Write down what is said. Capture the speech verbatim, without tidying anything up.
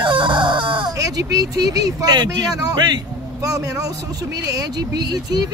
Angie B T V. Follow me on all. B. Follow me on all social media, Angie B E T V.